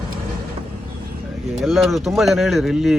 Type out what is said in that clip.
ಹಾಗೆ ಎಲ್ಲರೂ ತುಂಬ ಜನ ಹೇಳಿದ್ರು ಇಲ್ಲಿ.